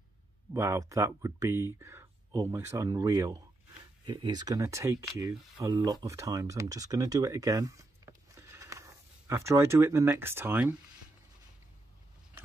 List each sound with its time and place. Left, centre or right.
0.5 s speech: centre